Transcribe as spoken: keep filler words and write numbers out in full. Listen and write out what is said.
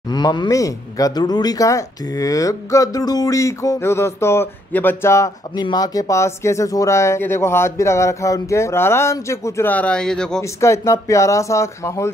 Mummy गदड़ूड़ी कहाँ है? देख गदड़ूड़ी को। देखो दोस्तों ये बच्चा अपनी माँ के पास कैसे सो रहा है। ये देखो हाथ भी लगा रखा है उनके और आराम से कुचरा रहा है। ये देखो इसका इतना प्यारा सा माहौल।